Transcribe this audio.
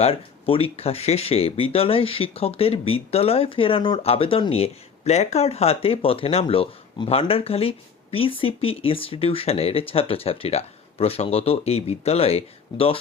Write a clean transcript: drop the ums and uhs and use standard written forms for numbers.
পরীক্ষা শেষে বিদ্যালয়ের শিক্ষকদের বিদ্যালয়ে ফেরানোর আবেদন নিয়ে প্ল্যাকার্ড হাতে পথে নামল ভান্ডারখালী পিসিপি ইনস্টিটিউশনের ছাত্রছাত্রীরা। প্রসঙ্গত, এই বিদ্যালয়ে দশম